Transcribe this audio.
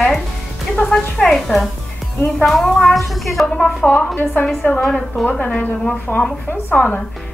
E tô satisfeita. Então eu acho que de alguma forma essa miscelânea toda, né, de alguma forma funciona.